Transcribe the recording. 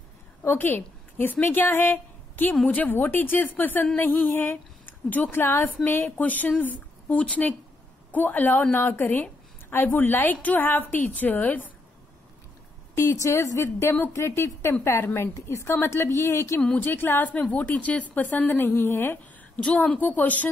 Okay, इसमें क्या है कि मुझे वो टीचर्स पसंद नहीं है जो क्लास में क्वेश्चंस पूछने को अलाउ ना करें। I would like to have teachers with democratic temperament. इसका मतलब ये है कि मुझे क्लास में वो टीचर्स पसंद नहीं है जो हमको क्वेश्चन।